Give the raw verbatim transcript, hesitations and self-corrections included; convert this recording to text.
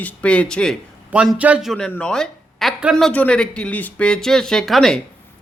List পেয়েছে, পঞ্চাশ জনের নয়, একান্ন জনের একটি লিস্ট পেয়েছে। সেখানে।